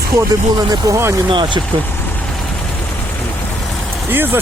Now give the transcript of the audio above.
Сходи були непогані начебто. І за